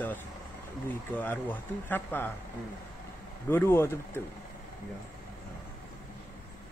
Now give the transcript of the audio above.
Bui ko arwah tu sapa. Duo-duo tu betul. Ya.